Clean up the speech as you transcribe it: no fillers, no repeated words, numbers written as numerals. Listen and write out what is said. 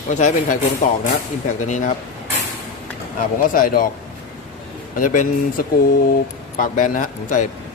ก็ใช้เป็นไขควงตอกนะฮะ Impact ตัวนี้นะครับ ผมก็ใส่ดอก มันจะเป็นสกรูปากแบนนะฮะผมใส่